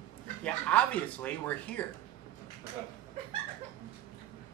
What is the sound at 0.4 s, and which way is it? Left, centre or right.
Speech, centre.